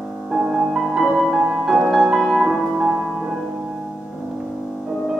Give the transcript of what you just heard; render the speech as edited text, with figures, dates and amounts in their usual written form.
(no speech)